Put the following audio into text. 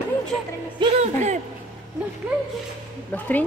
Los trinches.